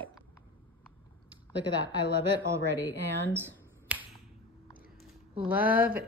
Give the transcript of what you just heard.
Look at that. I love it already. And love